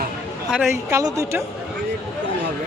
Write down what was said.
আর এই কালো দুইটা? কম হবে।